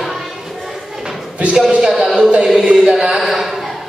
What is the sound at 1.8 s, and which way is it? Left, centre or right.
A man's voice, centre.